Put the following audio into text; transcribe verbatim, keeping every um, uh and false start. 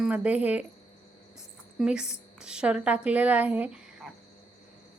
मध्ये हे मिक्सचर टाकलेलं आहे.